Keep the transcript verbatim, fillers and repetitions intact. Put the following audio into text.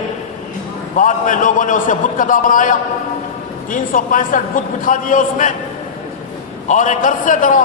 बाद में लोगों ने उसे बुतकदा बनाया, तीन सौ पैंसठ बुत बिठा दिए उसमें, और एक अरसे दराज।